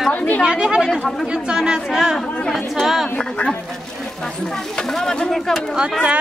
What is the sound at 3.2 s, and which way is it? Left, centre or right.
Speech, centre.